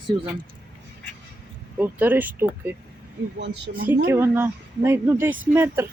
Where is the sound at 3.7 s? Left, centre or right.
Right.